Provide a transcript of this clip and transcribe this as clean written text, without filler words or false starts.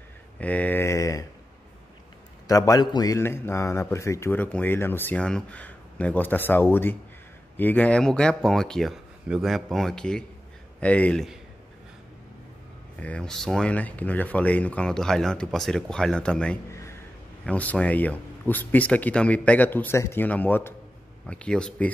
Trabalho com ele, né? Na prefeitura, com ele, anunciando o negócio da saúde. E é meu ganha-pão aqui, ó. Meu ganha-pão aqui é ele. É um sonho, né? Que eu já falei no canal do Railan, tenho parceria com o Railan também. É um sonho aí, ó. Os pisca aqui também pega tudo certinho na moto. Aqui os pisca.